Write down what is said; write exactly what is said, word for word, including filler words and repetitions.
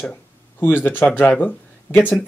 Who is the truck driver, gets an